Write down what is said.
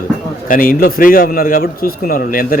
కానీ ఇంట్లో ఫ్రీగా ఉన్నారు కాబట్టి చూసుకున్నారు వాళ్ళు ఎంత.